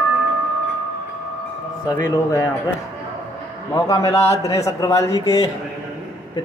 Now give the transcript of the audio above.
सभी लोग हैं यहाँ पे। मौका मिला आज दिनेश अग्रवाल जी के।